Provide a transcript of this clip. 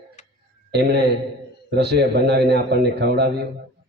એમણે રસોઈ બનાવીને આપણને ખવડાવ્યું.